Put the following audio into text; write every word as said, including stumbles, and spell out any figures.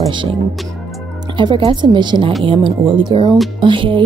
Brushing. I forgot to mention I am an oily girl, okay?